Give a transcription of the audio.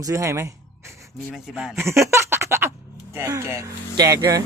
ซื้อให้ไหม มีไหมที่บ้าน แจกแจก แจกเลย